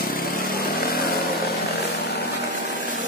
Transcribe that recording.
(no speech)